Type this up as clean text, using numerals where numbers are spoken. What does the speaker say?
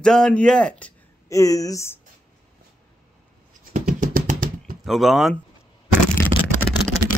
Done yet is, hold on.